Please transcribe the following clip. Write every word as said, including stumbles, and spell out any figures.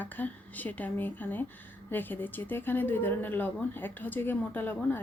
রাখার সেটা আমি এখানে রেখে দিচ্ছি। তো এখানে দুই ধরনের লবণ, একটা হচ্ছে গিয়ে মোটা লবণ আর